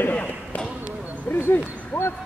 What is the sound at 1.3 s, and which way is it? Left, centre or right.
Speech, left.